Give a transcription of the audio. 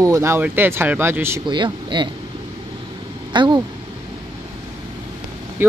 나올 때 잘 봐주시고요. 예. 아이고.